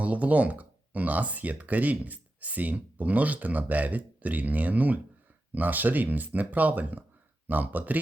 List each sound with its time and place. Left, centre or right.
0.0 s speech: right